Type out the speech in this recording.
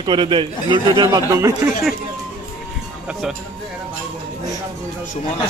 করে দেয় ব্লুটুথের মাধ্যমে। আচ্ছা। সুমন।